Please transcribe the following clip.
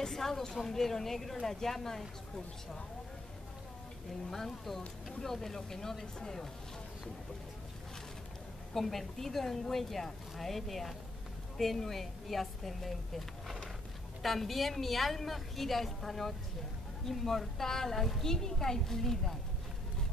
Pesado sombrero negro la llama expulsa el manto oscuro de lo que no deseo, convertido en huella aérea, tenue y ascendente. También mi alma gira esta noche, inmortal, alquímica y pulida.